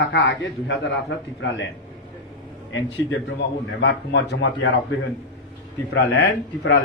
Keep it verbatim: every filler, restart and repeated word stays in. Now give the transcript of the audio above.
আগে দুই হাজার আঠারো ত্রিপুরা ল্যান্ড এনসি দেববর্মা ও মেবার কুমার জমাতিয়া রক দেহন ত্রিপুরা ল্যান্ড ত্রিপুরা।